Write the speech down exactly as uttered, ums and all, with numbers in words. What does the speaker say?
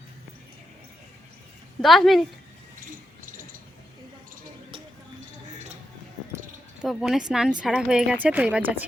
দশ মিনিট। তো বোনের স্নান সারা হয়ে গেছে, তো এবার যাচ্ছি।